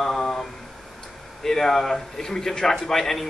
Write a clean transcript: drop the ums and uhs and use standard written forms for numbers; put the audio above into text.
It can be contracted by any.